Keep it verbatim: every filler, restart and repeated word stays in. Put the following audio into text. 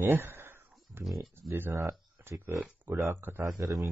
අපි මේ දේශනා ටික ගොඩාක් කතා කරමින්.